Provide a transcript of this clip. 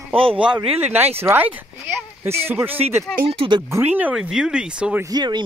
Oh wow, really nice, right? Yeah. It's superseded into the greenery beauties over here in